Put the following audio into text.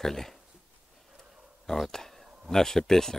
Вот. Наша песня.